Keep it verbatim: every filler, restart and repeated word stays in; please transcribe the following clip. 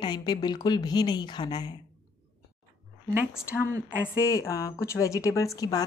Time पे बिल्कुल भी नहीं खाना है। नेक्स्ट हम ऐसे आ, कुछ वेजिटेबल्स की बात।